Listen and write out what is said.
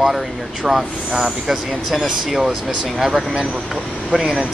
Water in your trunk because the antenna seal is missing. I recommend putting an